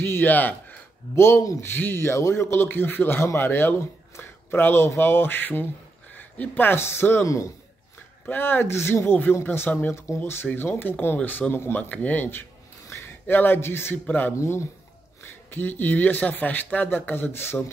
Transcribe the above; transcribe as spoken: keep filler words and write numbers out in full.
Dia, bom dia! Hoje eu coloquei um filó amarelo para louvar o Oxum e passando para desenvolver um pensamento com vocês. Ontem, conversando com uma cliente, ela disse para mim que iria se afastar da casa de santo.